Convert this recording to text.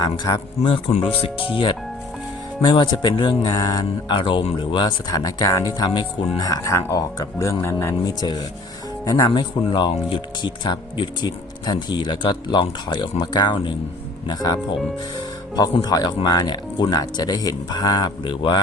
3ครับเมื่อคุณรู้สึกเครียด ไม่ว่าจะเป็นเรื่องงานอารมณ์ หรือว่าสถานการณ์ที่ทำให้คุณหาทางออกกับเรื่องนั้นๆ ไม่เจอ แนะนำให้คุณลองหยุดคิดครับ หยุดคิดทันทีแล้วก็ลองถอยออกมาก้าวหนึ่งนะครับผม พอคุณถอยออกมาเนี่ยคุณอาจจะได้เห็นภาพหรือว่า